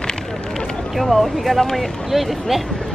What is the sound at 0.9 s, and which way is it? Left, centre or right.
Speech, centre.